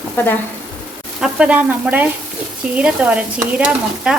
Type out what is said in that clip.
അപ്പോൾ ദാ നമ്മുടെ ചീരത്തോരൻ, ചീര മുട്ട.